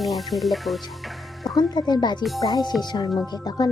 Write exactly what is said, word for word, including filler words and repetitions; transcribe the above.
এয়ারফিল্ডে পৌঁছায়। তখন তাদের বাজি প্রায় শেষ হওয়ার মুখে। তখন।